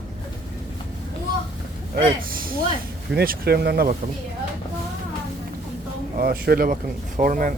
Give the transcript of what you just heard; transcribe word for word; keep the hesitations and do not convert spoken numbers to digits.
Evet. Güneş kremlerine bakalım. Aa, şöyle bakın. For Men.